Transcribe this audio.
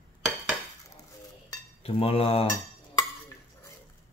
怎么了？